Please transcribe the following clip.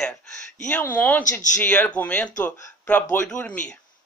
E um monte de argumento para boi dormir.